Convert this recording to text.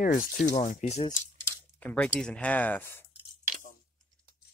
Here's two long pieces. You can break these in half.